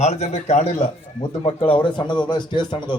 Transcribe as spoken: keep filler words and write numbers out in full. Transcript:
ಬಹಳ ಜನರಿಗೆ ಕಾಣಿಲ್ಲ. ಮುದ್ದು ಮಕ್ಕಳು ಅವರೇ ಸಣ್ಣದದ, ಸ್ಟೇಜ್ ಸಣ್ಣದದ.